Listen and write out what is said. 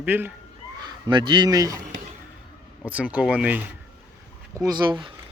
Надійний, оцинкований кузов.